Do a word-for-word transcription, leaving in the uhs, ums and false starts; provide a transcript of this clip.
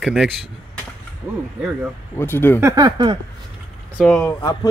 Connection. Ooh, there we go. What you do? So I put.